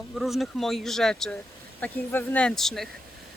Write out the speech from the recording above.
różnych moich rzeczy, takich wewnętrznych.